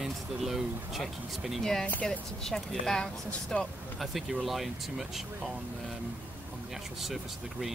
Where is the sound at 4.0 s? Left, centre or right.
Centre.